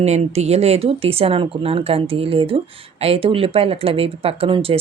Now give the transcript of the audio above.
నేను తీయలేదు, తీసాను అనుకున్నాను కానీ తీయలేదు. అయితే ఉల్లిపాయలు అట్లా వేపి పక్కన ఉంచేసి.